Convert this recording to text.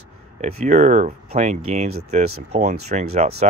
If you're playing games with this and pulling strings outside